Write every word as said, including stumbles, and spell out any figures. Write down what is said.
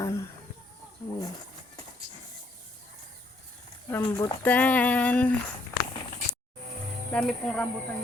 Oh. Rambutan. Dami pong rambutan.